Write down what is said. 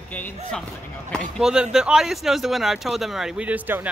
Gain something, okay? Well, the audience knows the winner. I've told them already. We just don't know.